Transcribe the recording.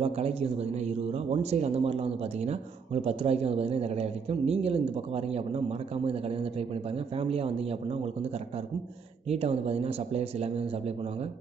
ரூபா, கலக்கி வந்து பார்த்தீங்கன்னா 20 ரூபா. ஒன் சைடு அந்த மாதிரிலாம் வந்து பார்த்தீங்கன்னா உங்களுக்கு 10 ரூபாய்க்கு வந்து பார்த்தீங்கன்னா இந்த கடையில் கிடைக்கும். நீங்களும் இந்த பக்கம் வரீங்க அப்படின்னா மறக்காமல் இந்த கடையை வந்து ட்ரை பண்ணி பாருங்கள். ஃபேமிலியாக வந்தீங்க அப்படின்னா உங்களுக்கு வந்து கரெக்டாக இருக்கும். நீட்டாக வந்து பார்த்தீங்கன்னா சப்ளையர்ஸ் எல்லாமே வந்து சப்ளை பண்ணுவாங்க.